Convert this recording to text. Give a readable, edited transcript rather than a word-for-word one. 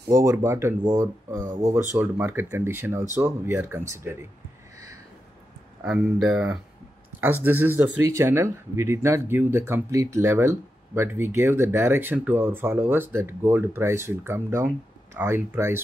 Overbought and oversold market condition also we are considering. And as this is the free channel, we did not give the complete level, but we gave the direction to our followers that gold price will come down, oil price